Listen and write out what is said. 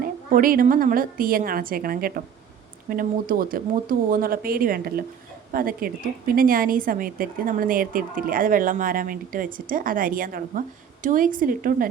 പൊടി ഇടുമ്പോൾ നമ്മൾ തീയങ്ങ് അണച്ചേക്കണം കേട്ടോ, പിന്നെ മൂത്ത് പോകുമെന്നുള്ള പേടി വേണ്ടല്ലോ. അപ്പോൾ അതൊക്കെ എടുത്തു. പിന്നെ ഞാൻ ഈ സമയത്തെടുത്ത് നമ്മൾ നേരത്തെ എടുത്തില്ലേ, അത് വെള്ളം വാരാൻ വേണ്ടിയിട്ട് വെച്ചിട്ട് അത് അരിയാൻ തുടങ്ങുക. 2x ഇട്ടുകൊണ്ട്.